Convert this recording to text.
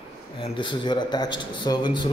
And this is your attached servant's room.